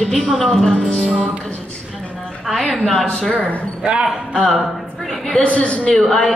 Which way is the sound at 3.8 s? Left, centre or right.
Right.